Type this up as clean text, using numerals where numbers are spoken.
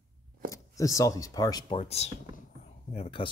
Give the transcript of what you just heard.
This is Southeast Powersports. We have a customer.